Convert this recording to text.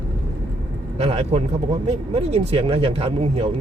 หลายๆคนเขาบอกว่าไม่ได้ยินเสียงนะอย่างถามลุงเหี่ยว